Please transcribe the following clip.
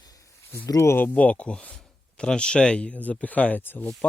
З другого боку траншеї запихається лопата.